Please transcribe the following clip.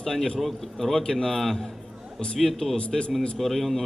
Останні роки на освіту з Тисменицького районного.